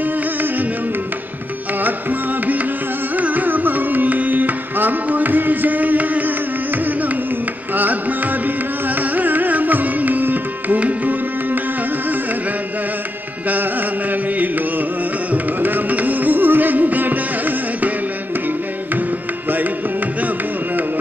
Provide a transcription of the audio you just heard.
ఆత్మాభిరామం అంబుజిశయనం ఆత్మాభిరామం కుంపురు నారద గాన విలోలము వెంకటాచల నిలయం వైకుంఠపురవాసము.